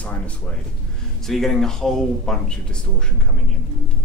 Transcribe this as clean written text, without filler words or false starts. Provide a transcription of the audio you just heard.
Sinus wave. So you're getting a whole bunch of distortion coming in.